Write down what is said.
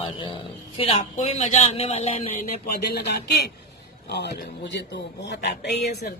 और फिर आपको भी मजा आने वाला है नए नए पौधे लगा के, और मुझे तो बहुत आता ही है।